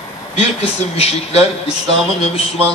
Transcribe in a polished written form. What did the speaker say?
Bir kısım müşrikler İslam'ın ve Müslüman.